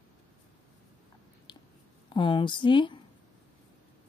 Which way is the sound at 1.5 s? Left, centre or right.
Centre.